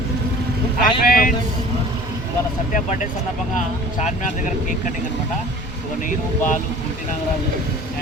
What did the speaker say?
Hi friends, ఇవాళ సత్య birthday సందర్భంగా చార్మినార్ దగ్గర కేక్ కటింగ్ అనమాట. ఇవాళ నేను, బాలు, గుంటి నాగరాజు.